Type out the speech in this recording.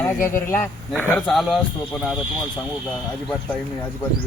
जेजुरीला. नाही, खरंच आलो असतो, पण आता तुम्हाला सांगू का, अजिबात टाइम नाही, अजिबात.